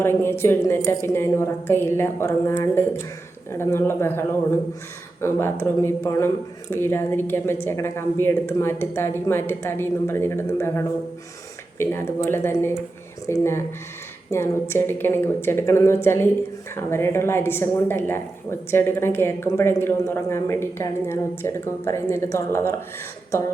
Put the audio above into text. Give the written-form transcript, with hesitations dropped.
ഉറങ്ങിയേച്ച് എഴുന്നേറ്റാൽ പിന്നെ അതിന് ഉറക്കമില്ല. ഉറങ്ങാണ്ട് കിടന്നുള്ള ബഹളമാണ്. ബാത്റൂമിൽ പോകണം, വീഴാതിരിക്കാൻ വെച്ചേക്കണ കമ്പിയെടുത്ത് മാറ്റിത്താടി മാറ്റിത്താടി എന്നും പറഞ്ഞ് കിടന്ന് ബഹളവും. പിന്നെ അതുപോലെ തന്നെ പിന്നെ ഞാൻ ഒച്ച എടുക്കണമെങ്കിൽ ഒച്ച എടുക്കണമെന്ന് വെച്ചാൽ അവരോടുള്ള അരിശം കൊണ്ടല്ല, ഒച്ച എടുക്കണ കേൾക്കുമ്പോഴെങ്കിലും ഒന്ന് ഉറങ്ങാൻ വേണ്ടിയിട്ടാണ് ഞാൻ ഒച്ച എടുക്കുമ്പോൾ പറയുന്നത്. തൊള്ള.